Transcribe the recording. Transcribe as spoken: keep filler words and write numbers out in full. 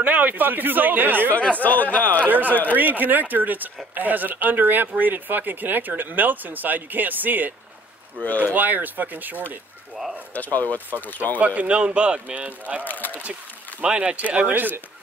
Now he fucking sold it. It's fucking sold now. There's a green connector that has an under-amp rated fucking connector, and it melts inside. You can't see it. Really? The wire is fucking shorted. Wow. That's probably what the fuck was wrong with it. Fucking known bug, man. I, it took mine. I, t I went to Where is it?